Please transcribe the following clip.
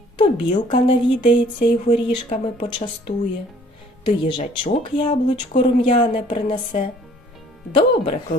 То білка навідається і горішками почастує, то їжачок яблучко рум'яне принесе. Добре, коли.